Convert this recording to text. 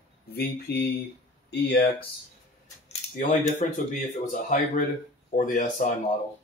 VP, EX. The only difference would be if it was a hybrid or the SI model.